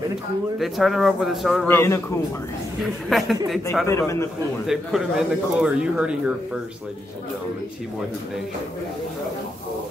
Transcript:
In a cooler? They tied him up with his own rope. In a cooler. They fit him in the cooler. They put him in the cooler. You heard it here first, ladies and gentlemen. T-Boy Hoop Nation.